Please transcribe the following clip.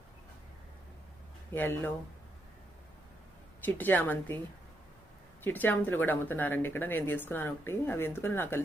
Yellow, చిట్టు చామంతి. చిట్టు చామంతులు కూడా అమ్ముతున్నారండి ఇక్కడ. నేను తీసుకున్నాను ఒకటి. అవి ఎందుకని నాకు.